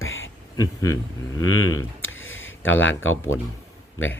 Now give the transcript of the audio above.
8 9 ล่าง 9 บนแหม